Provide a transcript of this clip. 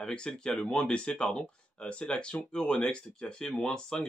Avec celle qui a le moins baissé, pardon, c'est l'action Euronext qui a fait moins 5,